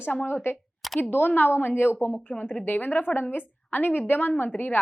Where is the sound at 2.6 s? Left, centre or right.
Left.